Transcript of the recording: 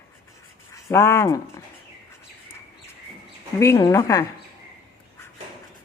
ล่าง วิ่งเนาะค่ะ